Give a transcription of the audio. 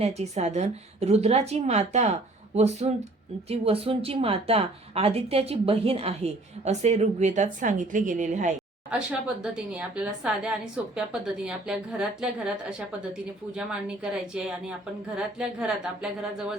साधन रुद्राची माता वसूंची माता आदित्याची बहीण आहे असे ऋग्वेदात सांगितले गेलेले आहे. अशा पद्धतीने आपल्याला साध्या आणि सोप्या पद्धतीने आपल्या घरातल्या घरात अशा पद्धतीने पूजा मांडणी करायची आहे आणि आपण घरातल्या घरात आपल्या घराजवळ.